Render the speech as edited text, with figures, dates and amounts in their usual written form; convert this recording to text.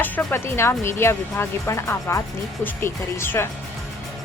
રાષ્ટ્રપતિના મીડિયા વિભાગે પણ આ વાતની પુષ્ટિ કરી છે.